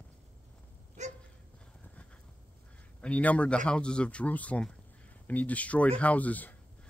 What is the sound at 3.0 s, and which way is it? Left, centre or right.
Speech, left.